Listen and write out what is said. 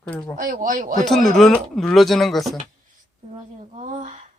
그리고 아이고 아이고. 버튼 아이고, 아이고. 눌러지는 것은? 눌러지는 거.